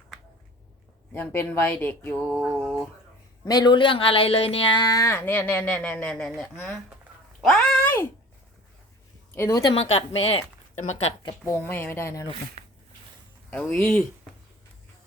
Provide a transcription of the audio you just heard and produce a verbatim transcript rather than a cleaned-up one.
ยังเป็นวัยเด็กอยู่ ไม่รู้เรื่องอะไรเลยเนี่ย เนี่ยเนี่ยเนี่ยเนี่ยเนี่ยเนี่ยเนี่ยฮะ ว้าย ไอ้หนูจะมากัดแม่ จะมากัดกระโปรงแม่ไม่ได้นะลูกนะ เอาอี